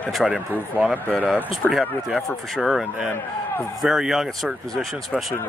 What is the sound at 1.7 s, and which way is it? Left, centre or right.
Speech, centre.